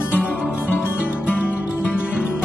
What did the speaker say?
(no speech)